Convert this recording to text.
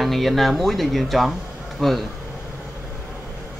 ងារណាមួយដែលយើងចង់ធ្វើ។